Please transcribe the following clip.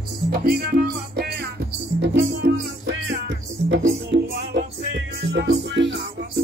Mira la batea, cómo balancea, cómo balancea el agua, el agua.